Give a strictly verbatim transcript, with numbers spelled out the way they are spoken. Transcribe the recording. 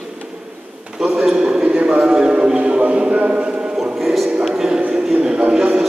Entonces, ¿por qué lleva el obispo la mitra? Porque es aquel que tiene la diócesis.